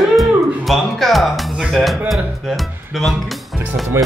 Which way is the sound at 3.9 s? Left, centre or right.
Right.